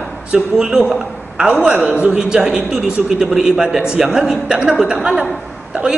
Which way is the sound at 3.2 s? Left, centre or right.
Centre.